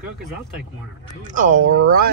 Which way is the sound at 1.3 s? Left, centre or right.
Right.